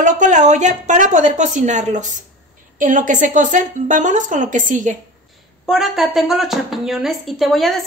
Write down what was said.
Coloco la olla para poder cocinarlos. En lo que se cocen, vámonos con lo que sigue. Por acá tengo los champiñones y te voy a decir